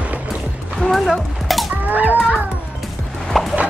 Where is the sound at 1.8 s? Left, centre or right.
Right.